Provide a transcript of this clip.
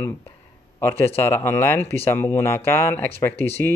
order secara online bisa menggunakan ekspedisi.